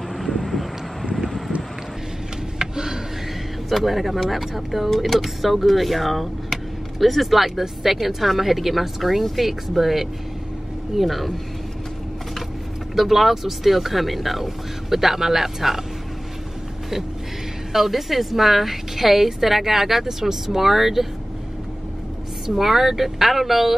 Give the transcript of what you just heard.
I'm so glad I got my laptop though. It looks so good, y'all. This is like the second time I had to get my screen fixed, but you know, the vlogs were still coming though without my laptop. So this is my case that I got. I got this from Smard. I don't know